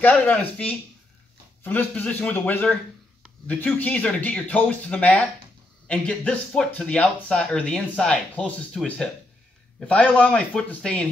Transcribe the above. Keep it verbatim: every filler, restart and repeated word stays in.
Got it on his feet. From this position with the whizzer, the two keys are to get your toes to the mat and get this foot to the outside or the inside, closest to his hip. If I allow my foot to stay in